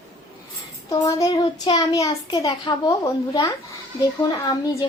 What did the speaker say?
তোমাদের হচ্ছে আমি আজকে দেখাবো বন্ধুরা। দেখুন আমি যে